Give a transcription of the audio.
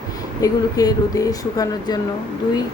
এগুলোকে রোদে শুকানোর জন্য দুই।